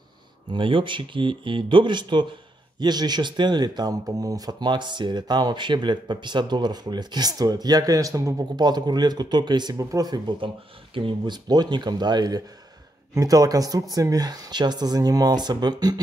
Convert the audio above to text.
Наебщики. И добре, что есть же еще Стэнли, там, по-моему, Fatmax серия. Там вообще, блядь, по $50 рулетки стоят. Я, конечно, бы покупал такую рулетку только если бы профиль был там каким-нибудь плотником, да, или металлоконструкциями часто занимался бы.